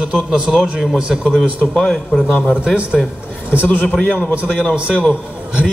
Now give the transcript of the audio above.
Тут насолоджуємося, коли виступають перед нами артисти. І це дуже приємно, бо це дає нам силу.